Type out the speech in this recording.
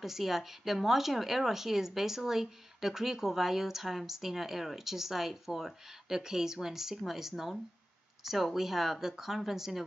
The CI. The margin of error here is basically the critical value times standard error, just like for the case when sigma is known. So we have the confidence interval.